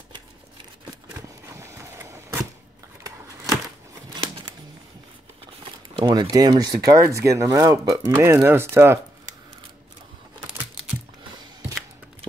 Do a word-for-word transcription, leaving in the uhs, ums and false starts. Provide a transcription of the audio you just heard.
Don't want to damage the cards getting them out, but man, that was tough.